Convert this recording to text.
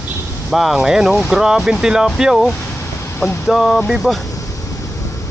Bang, ayan oh, grabe yung tilapia oh. Ang dami ba?